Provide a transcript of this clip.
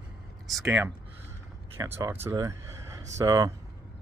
Scam. Can't talk today. So.